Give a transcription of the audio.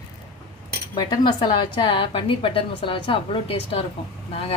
Butter masala வச்சா, பன்னீர் butter masala வச்சா அவ்வளோ டேஸ்ட்டாக இருக்கும். நாங்கள்